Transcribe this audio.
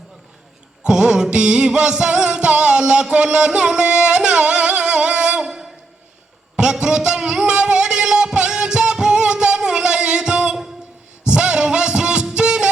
కోటి వసంతాల కొలనులోన ప్రకృతమ్మ ఒడిల పంచభూతములైదు సర్వ సృష్టి.